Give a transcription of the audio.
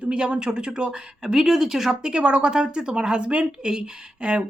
তুমি যেমন ছোটো ছোটো ভিডিও দিচ্ছ, সবথেকে বড় কথা হচ্ছে তোমার হাজব্যান্ড এই।